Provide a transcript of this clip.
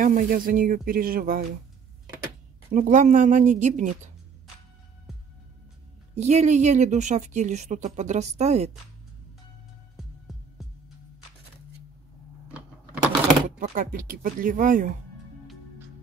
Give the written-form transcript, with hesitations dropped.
Прямо я за нее переживаю. Но главное, она не гибнет. Еле-еле душа в теле что-то подрастает. Вот так вот по капельке подливаю.